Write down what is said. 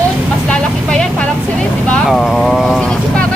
Mas lalaki pa yan, parang si Red, di ba? Oo. Sinisipagan.